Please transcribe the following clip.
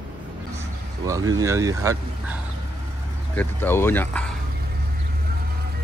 Sebab hari ni hari Ahad, kereta tak banyak.